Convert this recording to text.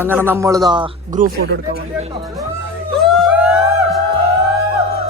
അങ്ങനെ നമ്മളിതാ group photo എടുക്കാൻ വേണ്ടി.